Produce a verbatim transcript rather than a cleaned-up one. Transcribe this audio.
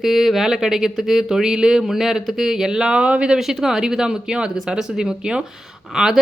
வேலை கிடைக்கிறதுக்கு, தொழில் முன்னேறத்துக்கு, எல்லா வித விஷயத்துக்கும் அறிவு தான் முக்கியம். அதுக்கு சரஸ்வதி முக்கியம். அதை.